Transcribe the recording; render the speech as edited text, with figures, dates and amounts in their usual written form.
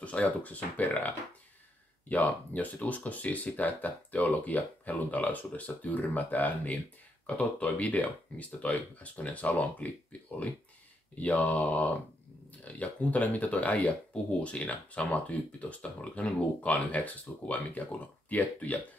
Tuossa ajatuksessa on perää. Ja jos et usko siis sitä, että teologia helluntalaisuudessa tyrmätään, niin katso toi video, mistä toi äskeinen Salon klippi oli. Ja kuuntele, mitä toi äijä puhuu siinä, sama tyyppi tosta, oliko se nyt Luukkaan 9. luku vai mikä, kun on tiettyjä.